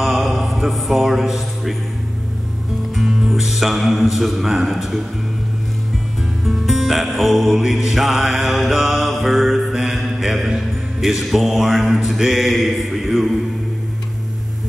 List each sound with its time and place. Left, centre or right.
0.0 s a sound: centre
3.0 s music: centre
6.4 s music: centre
9.7 s mantra: centre